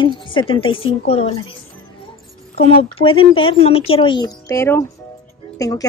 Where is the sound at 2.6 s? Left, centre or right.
Left.